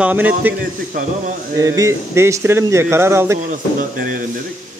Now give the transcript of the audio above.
Tahmin ettik. Tahmin ettik tabii ama bir değiştirelim diye karar aldık. Sonrasında deneyelim dedik.